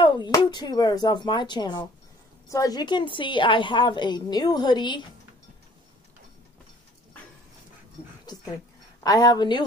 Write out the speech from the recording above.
YouTubers of my channel. So as you can see, I have a new hoodie. Just kidding. I have a new